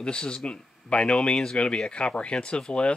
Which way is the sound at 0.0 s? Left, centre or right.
Left.